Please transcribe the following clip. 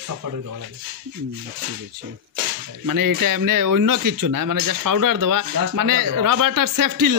সব পাউডার দেওয়া লাগে। বুঝছি, বুঝছি। মানে এটা এমনি অন্য কিছু না, মানে জাস্ট পাউডার দেওয়া, মানে রাবারটার সেফটি।